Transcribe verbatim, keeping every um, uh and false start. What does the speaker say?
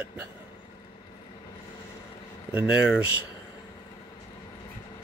And there's